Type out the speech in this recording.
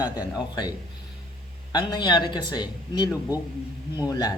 Natin, okay. Ang nangyari kasi, nilubog mo lalo.